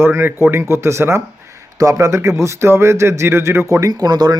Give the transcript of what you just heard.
ধরনের কোডিং করতেছে না। তো আপনাদেরকে বুঝতে হবে যে 0 0 কোডিং কোনো ধরনের।